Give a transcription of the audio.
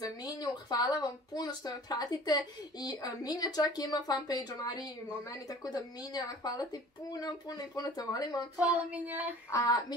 Za Minju, hvala vam puno što me pratite i Minja čak ima fanpage o Mariji i o meni, tako da Minja, hvala ti puno, puno i puno te volimo. Hvala, Minja. A mi